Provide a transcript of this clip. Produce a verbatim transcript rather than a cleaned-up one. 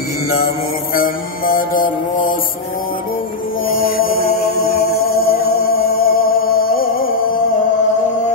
محمدا رسول الله.